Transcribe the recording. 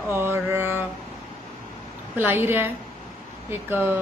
और पलाई रेहा ऐ इक।